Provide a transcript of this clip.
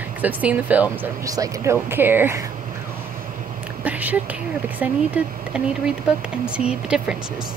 Because I've seen the films and I'm just like, I don't care. But I should care because I need to read the book and see the differences.